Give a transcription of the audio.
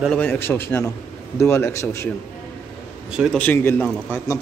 Dalawa yung exhaust niya, no? Dual exhaust yun. So ito single lang, no? Kahit na